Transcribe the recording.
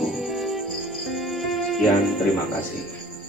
Sekian, terima kasih.